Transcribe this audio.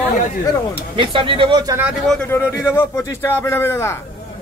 Mix সবজি দেবো, চানা দেবো, দুটো রুটি দেবো, 25 টাকা আপেল হবে দাদা।